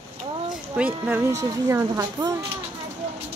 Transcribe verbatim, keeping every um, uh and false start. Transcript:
Oui, bah oui, j'ai vu, il y a un drapeau.